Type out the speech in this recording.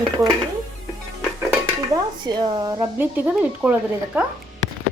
ಇಟ್ಕೊಳ್ಳಿ. ಈಗ ರಬ್ಲಿ ತೆಗೆದು ಇಟ್ಕೊಳ್ಳೋದ್ರಿ ಇದಕ್ಕೆ.